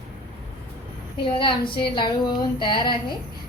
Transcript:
हे बघा, आमचे लाडू वळून तयार आहे.